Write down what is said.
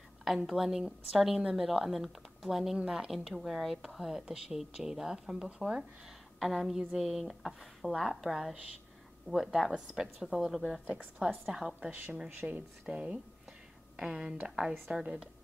And blending, starting in the middle and then blending that into where I put the shade Jayda from before. And I'm using a flat brush that was spritzed with a little bit of Fix Plus to help the shimmer shade stay. And I started